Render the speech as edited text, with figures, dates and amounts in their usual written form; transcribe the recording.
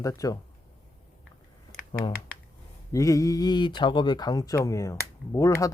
닿죠? 이게 이 작업의 강점이에요. 뭘 하든.